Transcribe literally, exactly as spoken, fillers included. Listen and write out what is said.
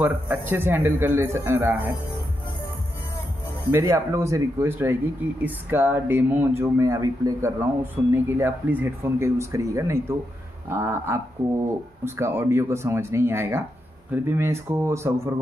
अच्छे से हैंडल कर ले रहा है। मेरी आप लोगों से रिक्वेस्ट रहेगी कि इसका डेमो जो मैं अभी प्ले कर रहा हूँ वो सुनने के लिए आप प्लीज़ हेडफोन का यूज़ करिएगा, नहीं तो आ, आपको उसका ऑडियो का समझ नहीं आएगा। फिर भी मैं इसको सबवूफर को।